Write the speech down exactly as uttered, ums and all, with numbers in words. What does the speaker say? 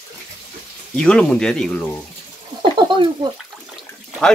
이걸로 문대야 돼, 이걸로. 어이구.